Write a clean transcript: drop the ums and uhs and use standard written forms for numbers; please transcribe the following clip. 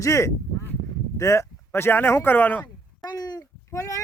જી, તે પછી આને શું કરવાનું? પણ ખોલવાનું.